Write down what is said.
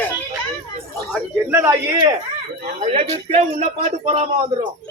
அது என்னதாயி அழகுக்கே உன்னை பார்த்து பொறாம வந்துடும்.